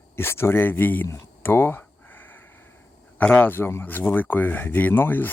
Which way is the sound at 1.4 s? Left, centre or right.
Left.